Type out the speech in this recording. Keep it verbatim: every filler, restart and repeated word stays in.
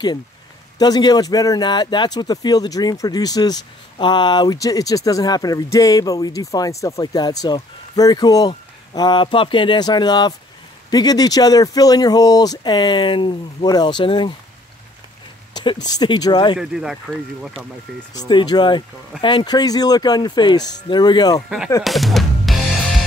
Doesn't get much better than that. That's what the Field of Dream produces. Uh, we ju- it just doesn't happen every day, but we do find stuff like that. So very cool. Uh, Pop Can Dan signing off. Be good to each other. Fill in your holes, and what else? Anything? Stay dry. I'm just gonna do that crazy look on my face. For Stay dry. And crazy look on your face. There we go.